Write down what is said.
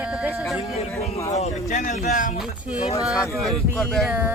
এসেছে মাধবীরা।